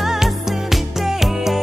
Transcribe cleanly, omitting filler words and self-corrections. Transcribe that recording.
Sunny day.